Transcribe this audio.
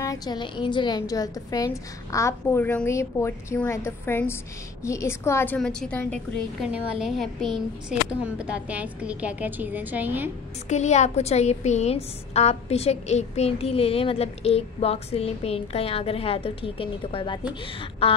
Channel angel angel. तो friends, आप बोल रहे होंगे ये पोट क्यों है, तो फ्रेंड्स ये इसको आज हम अच्छी तरह डेकोरेट करने वाले हैं पेंट से। तो हम बताते हैं इसके लिए क्या क्या चीज़ें चाहिए। इसके लिए आपको चाहिए पेंट्स। आप बेशक एक पेंट ही ले लें, मतलब एक बॉक्स ले लें पेंट का, या अगर है तो ठीक है, नहीं तो कोई बात नहीं।